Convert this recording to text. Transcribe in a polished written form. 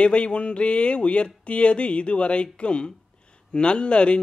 சேவை ஒன்றே உயர்த்தியது இதுவரைக்கும். நல்லறிஞ.